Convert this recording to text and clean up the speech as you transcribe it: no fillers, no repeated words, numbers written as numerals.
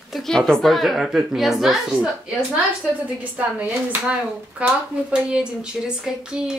Так я не знаю. Опять меня засрут. Я знаю, что это Дагестан, но я не знаю, как мы поедем, через какие.